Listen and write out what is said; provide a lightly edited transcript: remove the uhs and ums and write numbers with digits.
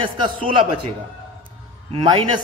का 16 बचेगा, माइनस।